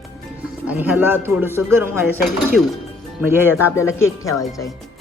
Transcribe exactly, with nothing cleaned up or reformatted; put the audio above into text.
आणि ह्याला थोडंसं गरम व्हायसाठी ठेवू, म्हणजे ह्याच्यात आपल्याला केक ठेवायचा आहे.